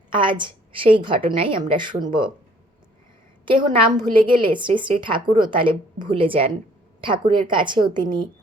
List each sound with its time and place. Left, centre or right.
0.1 s a woman's voice: centre
3.4 s a woman's voice: centre